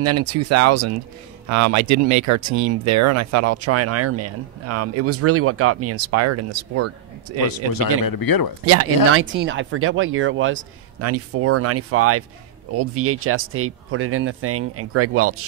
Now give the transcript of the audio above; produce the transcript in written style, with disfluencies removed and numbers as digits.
And then in 2000, I didn't make our team there, and I thought I'll try an Ironman. It was really what got me inspired in the sport. Was Ironman to begin with? Yeah, in I forget what year it was, 94 or 95, old VHS tape, put it in the thing, and Greg Welch.